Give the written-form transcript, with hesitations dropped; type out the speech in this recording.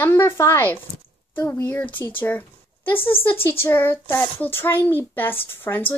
Number 5, the weird teacher. This is the teacher that will try and be best friends with